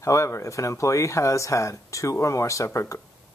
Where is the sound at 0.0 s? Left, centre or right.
Left.